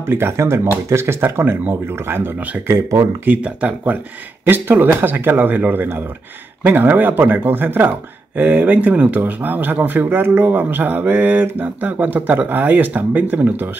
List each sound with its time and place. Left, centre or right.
0.0 s speech: right